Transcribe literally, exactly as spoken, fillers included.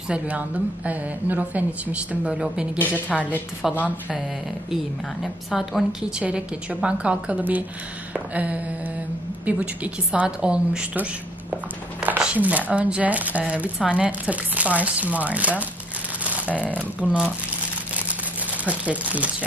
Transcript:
Güzel uyandım. E, Nurofen içmiştim. Böyle o beni gece terletti falan. E, iyiyim yani. Saat on iki çeyrek geçiyor. Ben kalkalı bir e, bir buçuk iki saat olmuştur. Şimdi önce e, bir tane takı siparişim vardı. E, bunu paketleyeceğim.